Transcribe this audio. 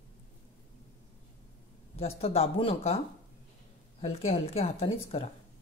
जास्त दाबू नका, हलके हलके हातानेच करा.